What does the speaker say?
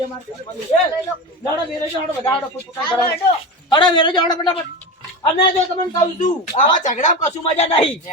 એ, લડો વેરે જો, હડો બધા, હડો પોતપોતાના ઘરે. હડો વેરે જો, હડો ફટાફટ. અને જો તમને કહું છું, આવા ઝઘડા કશું મજા નહીં.